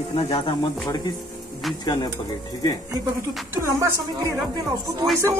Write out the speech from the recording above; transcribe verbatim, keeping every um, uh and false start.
इतना ज्यादा मत भर के बीच का नहीं पके, ठीक है? एक बार तू तू लंबा समय के लिए रख देना उसको, तू ऐसे।